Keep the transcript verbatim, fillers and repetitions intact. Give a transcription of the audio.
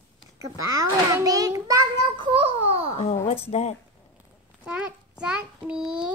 About a big bag cool. Oh, what's that? That that means.